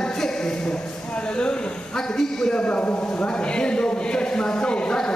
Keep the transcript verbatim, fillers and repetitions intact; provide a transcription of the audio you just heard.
Take this mess. Hallelujah. I can eat whatever I want to. I can bend over and touch my toes. I can